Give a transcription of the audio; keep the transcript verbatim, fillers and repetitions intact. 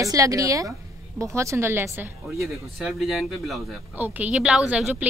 Less लग रही है, बहुत सुंदर लेस है। और ये देखो सेल्फ डिजाइन पे ब्लाउज है आपका। ओके, ये ब्लाउज है जो।